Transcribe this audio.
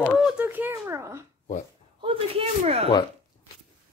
Hold the camera. What? Hold the camera. What?